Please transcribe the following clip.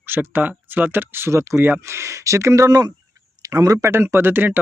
शकता. चला तर सुरुवात करूया. शेतकरी मित्रांनो, अमृत पॅटर्न पद्धतीने.